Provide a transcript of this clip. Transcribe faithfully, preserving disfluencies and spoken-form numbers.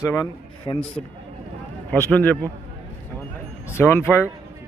Seven funds. First నుంచి చెప్పు. Seven five.